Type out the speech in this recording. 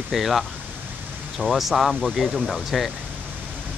地啦，坐咗3個幾鐘頭車。